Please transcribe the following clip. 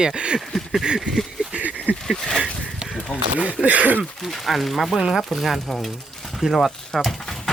อันมาเบิ่งนะครับ ผลงานของพี่รอดครับ